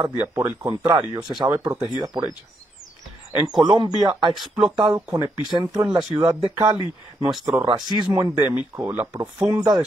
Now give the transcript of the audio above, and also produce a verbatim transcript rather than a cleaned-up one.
Por el contrario, se sabe protegida por ella. En Colombia ha explotado con epicentro en la ciudad de Cali nuestro racismo endémico, la profunda